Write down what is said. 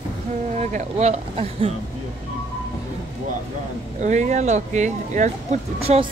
Okay, well, we are lucky. You put trust.